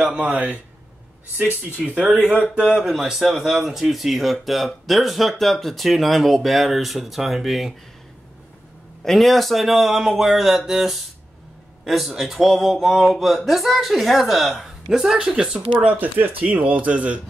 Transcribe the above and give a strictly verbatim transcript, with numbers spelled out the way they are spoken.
Got my sixty-two thirty hooked up and my seven thousand two T hooked up. They're just hooked up to two nine volt batteries for the time being. And yes, I know I'm aware that this is a twelve volt model, but this actually has a, this actually can support up to fifteen volts as a